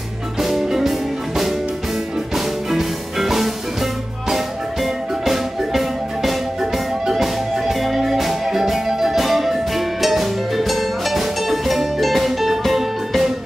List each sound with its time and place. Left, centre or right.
0.4 s music: centre